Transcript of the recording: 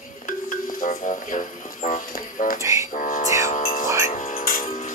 3, 2, 1.